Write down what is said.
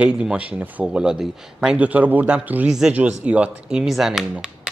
خیلی ماشین فوق العاده ای. من این دوتا رو بردم تو ریز جزئیات. این می‌زنه اینو.